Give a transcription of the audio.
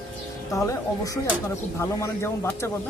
তাহলে অবশ্যই আপনারা খুব ভালো মানের যেমন বাচ্চা পাবেন।